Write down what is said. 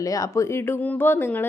അപ്പോൾ ഇടുമ്പോൾ നിങ്ങൾ